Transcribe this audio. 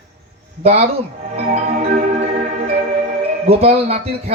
দারুণ। গোপাল নাতির।